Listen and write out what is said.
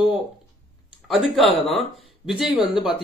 அதுக்காக தான் விஜய் வந்து.